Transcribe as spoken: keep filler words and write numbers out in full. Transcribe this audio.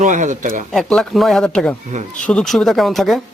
নয় হাজার টাকা। এক লাখ নয় হাজার টাকা। সুযোগ সুবিধা কেমন থাকে?